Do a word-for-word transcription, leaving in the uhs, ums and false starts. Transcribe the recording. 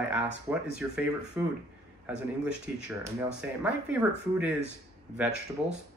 I ask, what is your favorite food as an English teacher? And they'll say, my favorite food is vegetables.